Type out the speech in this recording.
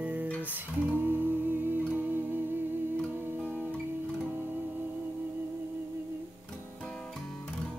Is here.